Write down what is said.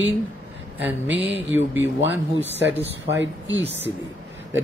And may you be one who is satisfied easily. That